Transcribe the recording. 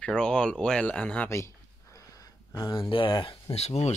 You're all well and happy. And I suppose.